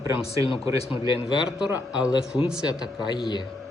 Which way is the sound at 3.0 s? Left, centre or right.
Centre.